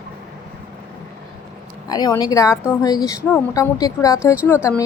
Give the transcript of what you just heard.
আরে অনেক রাতও হয়ে গেছিলো, মোটামুটি একটু রাত হয়েছিল, তো আমি।